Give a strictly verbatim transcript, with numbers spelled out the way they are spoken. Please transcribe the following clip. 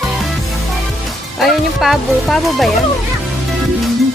Ayan yung pabo. Pabo ba yan?